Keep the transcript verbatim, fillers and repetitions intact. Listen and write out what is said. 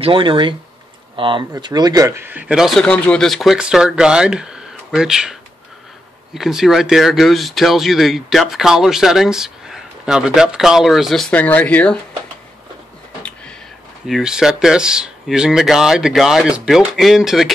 Joinery. Um, it's really good. It also comes with this quick start guide, which you can see right there, goes tells you the depth collar settings. Now the depth collar is this thing right here. You set this using the guide. The guide is built into the